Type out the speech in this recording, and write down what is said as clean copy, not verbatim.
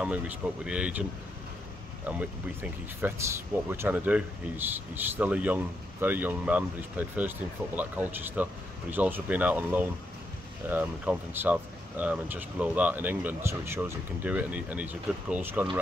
We spoke with the agent, and we think he fits what we're trying to do. He's still a young, very young man, but he's played first team football at Colchester, but he's also been out on loan in Conference South and just below that in England, so it shows he can do it, and he's a good goal scoring.